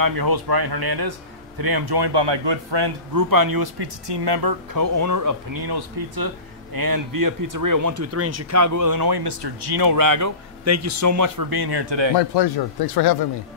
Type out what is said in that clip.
I'm your host, Brian Hernandez. Today I'm joined by my good friend, Groupon US Pizza team member, co-owner of Panino's Pizza and Via Pizzeria 123 in Chicago, Illinois, Mr. Gino Rago. Thank you so much for being here today. My pleasure. Thanks for having me.